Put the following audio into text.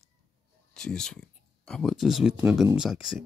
18. Aprè 18, nou gen grenn boul sa ki se.